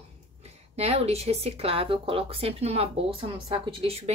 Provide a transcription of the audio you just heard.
Né? O lixo reciclável, eu coloco sempre numa bolsa, num saco de lixo bem